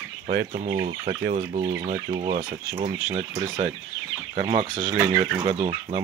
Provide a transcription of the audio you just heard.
Поэтому хотелось бы узнать у вас, от чего начинать плясать. Корма, к сожалению, в этом году нам.